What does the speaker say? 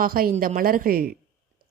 இந்த மலர்கள்.